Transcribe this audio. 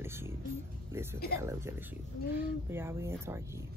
Shoes. Listen, I love jelly shoes. But y'all, we in Target.